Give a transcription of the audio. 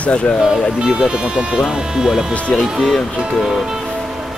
À délivrer à tes contemporains ou à la postérité, un truc.